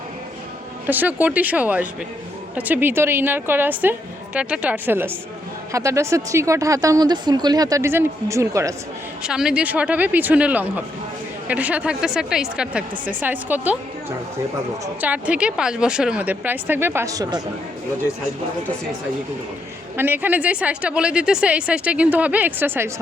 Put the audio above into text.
এটা হচ্ছে কোটি সহ আসবে। এটা হচ্ছে ভিতরে ইনার করা আছে। এটা একটা টার্সেল আছে। হাতাটা হচ্ছে থ্রি কট হাতার মধ্যে ফুলকলি হাতার ডিজাইন, ঝুল করা আছে। সামনে দিয়ে শর্ট হবে, পিছনে লং হবে। এটার সাথে থাকতেছে একটা স্কার্ট থাকতেছে। সাইজ কত? 4 থেকে 5 বছর। 4 থেকে 5 বছরের মধ্যে। প্রাইস থাকবে 500 টাকা। এগুলো যে সাইজগুলো বলতেছে, এই সাইজে কিন্তু হবে। মানে এখানে যে সাইজটা বলে দিতেছে, এই সাইজটা কিন্তু হবে, এক্সট্রা সাইজ।